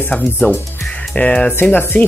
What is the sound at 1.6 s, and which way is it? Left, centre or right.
Music, left.